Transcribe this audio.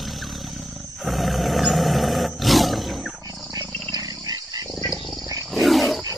(no speech)